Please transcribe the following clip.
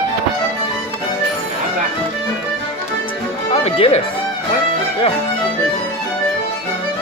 I have a Guinness. What? Yeah. Please.